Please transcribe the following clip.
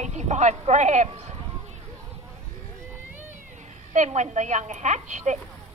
85 grams. Then when the young hatch,